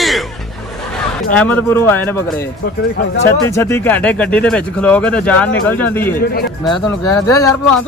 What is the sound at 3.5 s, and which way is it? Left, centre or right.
Speech, centre.